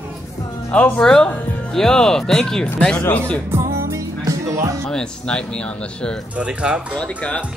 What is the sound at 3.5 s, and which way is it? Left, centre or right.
Music, right.